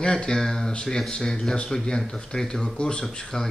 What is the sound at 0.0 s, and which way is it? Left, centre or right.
Speech, centre.